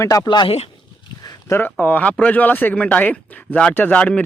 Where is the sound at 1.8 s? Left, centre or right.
Left.